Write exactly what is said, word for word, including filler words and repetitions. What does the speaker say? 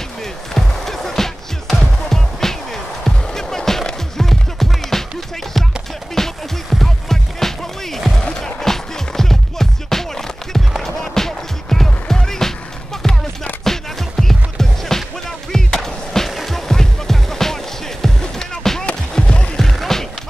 Disattach yourself from my penis. Give my genitals room to breathe. You take shots at me with a weak album I can't believe. You got no skills, chill, plus you're corny. You think you're hardcore cause you got a forty? My car is not ten, I don't eat with the chip. When I read, I don't spit. In real life, I got the hard shit. You can't outgrow me, you don't even know me.